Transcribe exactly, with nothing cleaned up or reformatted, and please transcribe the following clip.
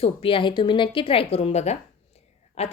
सोपी आहे, तुम्ही नक्की ट्राय करून बघा. आता.